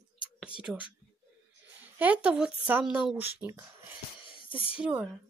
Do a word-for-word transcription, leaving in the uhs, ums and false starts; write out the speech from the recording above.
Сереж. Это вот сам наушник. Это Сережа.